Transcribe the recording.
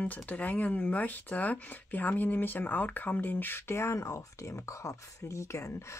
Drängen möchte. Wir haben hier nämlich im Outcome den Stern auf dem Kopf liegen.